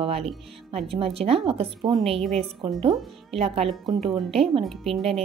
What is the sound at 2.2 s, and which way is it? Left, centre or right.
Speech, centre.